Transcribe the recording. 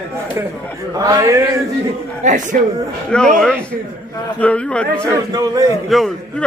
High energy. That shit was Yo, you had to no leg. Yo, you.